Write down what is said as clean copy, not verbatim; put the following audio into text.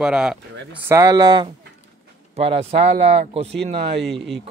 Para sala, cocina y.